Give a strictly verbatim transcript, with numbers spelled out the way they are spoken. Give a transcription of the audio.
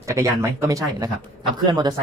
จักรยานไหมก็ไม่ใช่นะครับขับเคลื่อนมอเตอร์ไซค์